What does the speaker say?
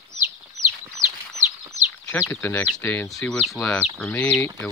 Check it the next day and see what's left. For me, it